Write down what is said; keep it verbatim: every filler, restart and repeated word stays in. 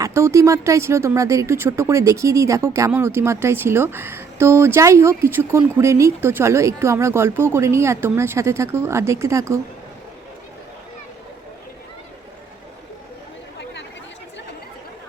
এত অতিমাত্রায় ছিল, তোমাদের একটু ছোট্ট করে দেখিয়ে দিই, দেখো কেমন অতিমাত্রায় ছিল। তো যাই হোক, কিছুক্ষণ ঘুরে নিক। তো চলো একটু আমরা গল্পও করে নিই, আর তোমরা সাথে থাকো আর দেখতে থাকো।